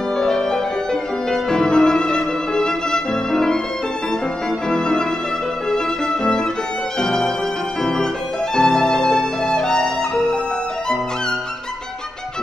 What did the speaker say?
(no speech)